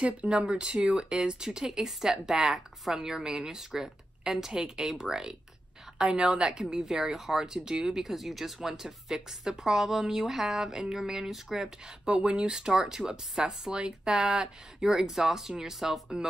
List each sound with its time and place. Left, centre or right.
0.0 s speech: right
0.5 s speech: centre
12.1 s speech: right; by 16.0 s centre